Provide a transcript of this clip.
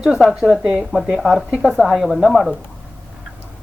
ಹೆಚ್ಚು ಸಾಕ್ಷರತೆ ಮತ್ತು ಆರ್ಥಿಕ ಸಹಾಯವನ್ನು ಮಾಡೋದು.